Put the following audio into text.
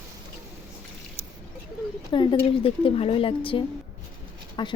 প্যান্ডেলটা বেশ দেখতে ভালোই লাগছে। আশা।